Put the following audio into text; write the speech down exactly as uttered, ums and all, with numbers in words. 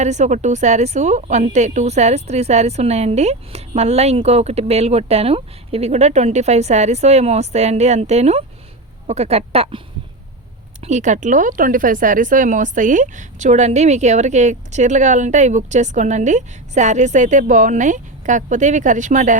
శారీస్ ఒక టూ శారీస్ అంతే, two saris three saris ఉన్నాయండి. మళ్ళీ ఇంకొకటి బేల్ కొట్టాను. ఇవి కూడా ట్వంటీ ఫైవ్ శారీస్ ఏమో వస్తాయండి, అంతేను. ఒక కట్ట, ఈ కట్టలో ట్వంటీ ఫైవ్ శారీస్ ఏమో వస్తాయి. చూడండి, మీకు ఎవరికి ఏ చీరలు కావాలంటే అవి బుక్ చేసుకోండి. శారీస్ అయితే బాగున్నాయి, కాకపోతే ఇవి కరిష్మా.